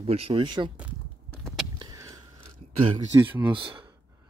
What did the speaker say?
Большой еще. Так, здесь у нас.